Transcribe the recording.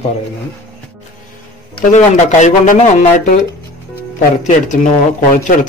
പറയുന്നത്. അപ്പോൾ ഇത് കണ്ട കൈ കൊണ്ട് തന്നെ നന്നായിട്ട് പരത്തിയെടുത്തിട്ടുണ്ട്, കുഴച്ചെടുത്തിട്ടുണ്ട്.